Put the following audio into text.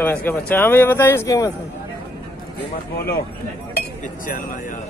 भैंस के बच्चे। हाँ भैया बताइए इसकी कीमत। कीमत बोलो। 95,000।